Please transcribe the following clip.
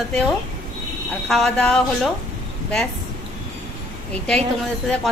আর খাওয়া দাওয়া হলো, ব্যাস এইটাই তোমাদের সাথে।